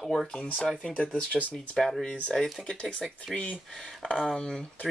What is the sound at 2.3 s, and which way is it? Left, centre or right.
Speech, centre.